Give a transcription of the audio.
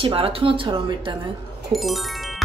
마라토너처럼 일단은 go go.